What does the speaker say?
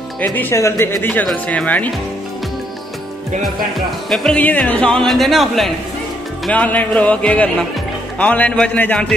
एह्दी शक्ल ते एह्दी शक्ल सेम ऐ नी? पेपर कि'यां देना तुसें, ऑनलाइन देना ऑफलाइन? में ऑनलाइन भ्रावा केह् करना, ऑनलाइन बचने चांस।